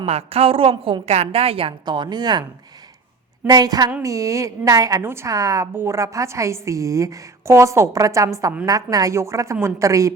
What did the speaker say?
มัครเข้าร่วมโครงการได้อย่างต่อเนื่อง ในทั้งนี้ นายอนุชา บูรพชัยศรี โฆษกประจำสำนักนายกรัฐมนตรี